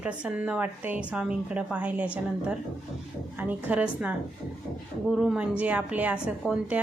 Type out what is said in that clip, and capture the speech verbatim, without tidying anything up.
प्रसन्न वाटतंय स्वामींकडं पाहिल्याच्या नंतर. आणि खरंच ना, गुरु म्हणजे आपले असं कोणत्या.